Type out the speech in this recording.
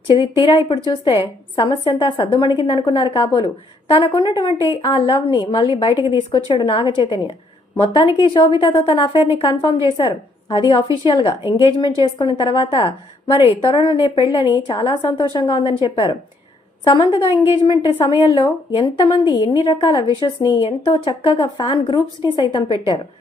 తీరా ఇప్పుడు చూస్తే సమస్య అంతా సద్దుమణిగిందనుకున్నారు కాబోలు. తనకున్నటువంటి ఆ లవ్ని మళ్ళీ బయటికి తీసుకొచ్చాడు నాగ చైతన్య. మొత్తానికి శోభితతో తన అఫైర్ని కన్ఫర్మ్ చేశారు. అది అఫీషియల్గా ఎంగేజ్మెంట్ చేసుకున్న తర్వాత మరి త్వరలోనే పెళ్ళని చాలా సంతోషంగా ఉందని చెప్పారు. సమంతతో ఎంగేజ్మెంట్ సమయంలో ఎంతమంది ఎన్ని రకాల విషెస్ని ఎంతో చక్కగా ఫ్యాన్ గ్రూప్స్ని సైతం పెట్టారు.